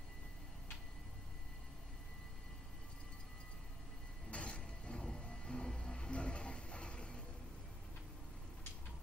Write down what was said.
(no speech)